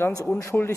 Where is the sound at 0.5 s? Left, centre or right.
Centre.